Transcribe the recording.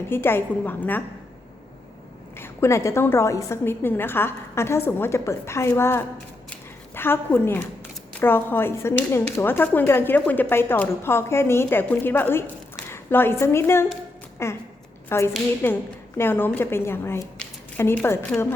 ที่ใจคุณหวังนะ คุณอาจจะต้องรออีกสักนิดนึงนะคะะถ้าสมมติว่าจะเปิดไพ่ว่า ถ้าคุณเนี่ย รอคอยอีกสักนิดนึงสมมติว่าถ้าคุณกำลังคิดว่าคุณจะไปต่อหรือพอแค่นี้ แต่คุณคิดว่าเอ้ย รออีกสักนิดนึงอ่ะรออีกสักนิดนึงแนวโน้มจะเป็นอย่างไร อันนี้เปิดเพิ่ม